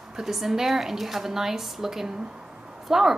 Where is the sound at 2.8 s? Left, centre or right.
Centre.